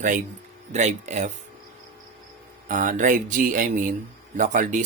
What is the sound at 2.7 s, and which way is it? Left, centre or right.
Speech, right.